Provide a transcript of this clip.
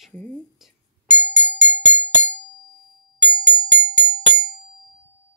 Chute.